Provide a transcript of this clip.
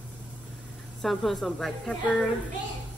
So I'm putting some black pepper.